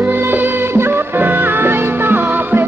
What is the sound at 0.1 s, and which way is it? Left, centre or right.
Music, right.